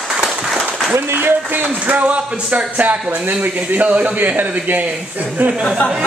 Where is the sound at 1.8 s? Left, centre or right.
Right.